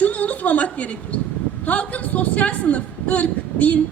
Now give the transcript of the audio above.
Şunu unutmamak gerekir. Halkın sosyal sınıf, ırk, din,